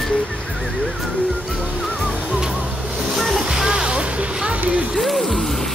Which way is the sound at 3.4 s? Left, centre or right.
Right.